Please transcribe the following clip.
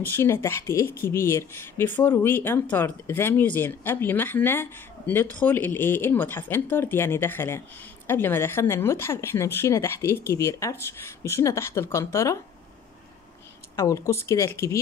مشينا تحت إيه كبير before we entered the museum، قبل ما إحنا ندخل الايه؟ المتحف. entered يعني دخل. قبل ما دخلنا المتحف إحنا مشينا تحت إيه كبير؟ arch، مشينا تحت القنطرة أو القوس كده الكبير.